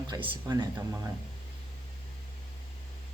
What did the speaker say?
Kaisipan na itong mga.